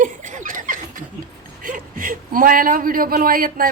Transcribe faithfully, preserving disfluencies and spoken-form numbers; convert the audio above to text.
मायाला video बनवा येत नाही.